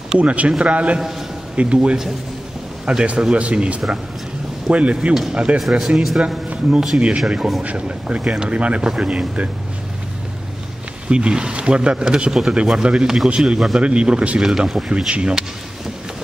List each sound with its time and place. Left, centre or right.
0.2 s speech: right
3.1 s speech: right
5.8 s speech: centre
6.2 s a man's voice: right
11.1 s speech: centre
13.7 s speech: right